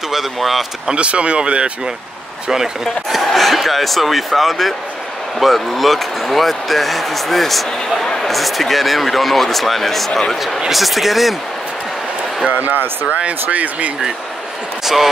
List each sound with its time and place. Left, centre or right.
0.1 s speech: centre
0.8 s speech: right
2.4 s speech: centre
2.8 s speech: centre
12.4 s speech: right